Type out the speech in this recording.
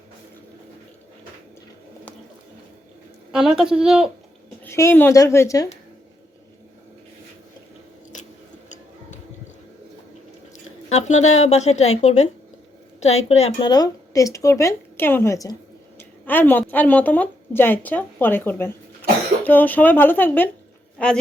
আমার কাছে তো সেই মজার হয়েছে। আপনারা বাসায় ট্রাই করবেন, ট্রাই করে আপনারাও টেস্ট করবেন কেমন হয়েছে, আর মতামত যা ইচ্ছা পরে করবেন। তো সবাই ভালো থাকবেন। আজ।